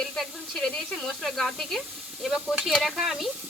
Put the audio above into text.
তেলটা একদম ছেড়ে দিয়েছে মশলার গা থেকে। এবার কষিয়ে রাখা আমি।